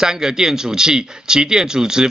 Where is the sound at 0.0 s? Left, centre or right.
Centre.